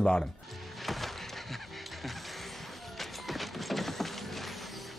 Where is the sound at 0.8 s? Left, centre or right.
Centre.